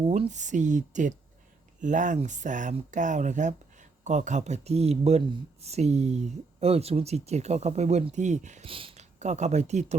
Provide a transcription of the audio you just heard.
047 ล่าง 39 นะครับ ก็เข้าไปที่เบิ้ล4 047 ก็เข้าไปเบิ้ลที่ ก็เข้าไปที่ต